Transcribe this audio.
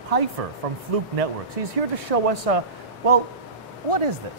Peifer from Fluke Networks. He's here to show us, well, what is this?